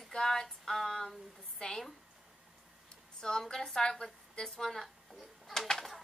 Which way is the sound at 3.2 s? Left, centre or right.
Centre.